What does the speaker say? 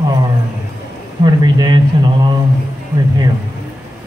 Are going to be dancing along with him.